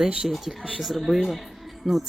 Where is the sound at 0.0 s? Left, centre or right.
Centre.